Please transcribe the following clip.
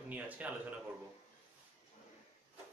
নিয়ে আজকে আলোচনা করব।